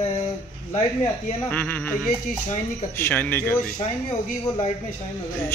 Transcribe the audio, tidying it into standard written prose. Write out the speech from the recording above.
Light में आती है ना, तो ये चीज़ शाइन नहीं करती। शाइन नहीं करती। शाइन में होगी वो लाइट में शाइन नजर।